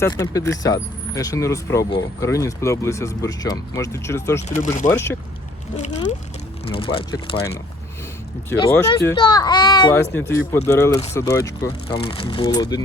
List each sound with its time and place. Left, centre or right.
0.0 s speech: centre
4.4 s speech: left
4.9 s speech: centre
5.7 s speech: left
8.6 s speech: centre